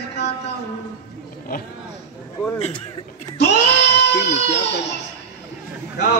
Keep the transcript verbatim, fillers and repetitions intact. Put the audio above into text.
आता हूँ।